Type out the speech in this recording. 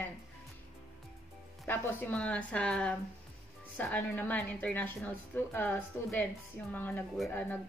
Tapos yung mga sa ano naman, international students, yung mga nag